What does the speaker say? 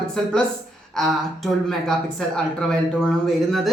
Pixel plus 12 mega pixel ultra വൈഡുമാണ് വരുന്നത്.